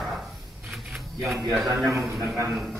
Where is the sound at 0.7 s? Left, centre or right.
Centre.